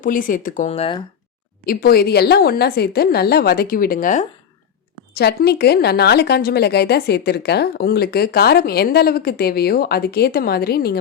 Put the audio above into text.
புளி சேர்த்துக்கோங்க. இப்போ இது எல்லாம் ஒன்றா சேர்த்து நல்லா வதக்கி விடுங்க. சட்னிக்கு நான் 4 காஞ்ச மிளகாய் தான் சேர்த்துருக்கேன். உங்களுக்கு காரம் எந்த அளவுக்கு தேவையோ அதுக்கேற்ற மாதிரி நீங்கள்